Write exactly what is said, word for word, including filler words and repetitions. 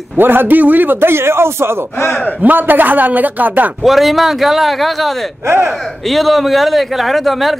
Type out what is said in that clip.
War haddii weliba dayici ow socdo, maad dhagaxdaa naga qaadaan? War iimaanka Allaha kaa qaade, iyadoo magaalada ay kala xidhantaho meel.